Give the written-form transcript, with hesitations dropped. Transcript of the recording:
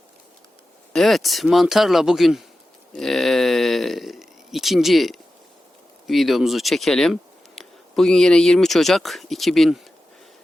Evet, mantarla bugün ikinci videomuzu çekelim. Bugün yine 23 Ocak.